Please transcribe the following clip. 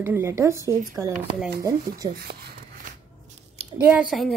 Letters, shapes, colors, lines and pictures. They are signs.